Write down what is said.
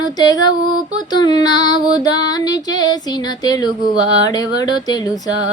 తెగ ఊపుతున్నావు, దాన్ని చేసిన తెలుగు వాడెవడో తెలుసా?